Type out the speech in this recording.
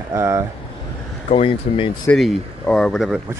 Going into the main city or whatever.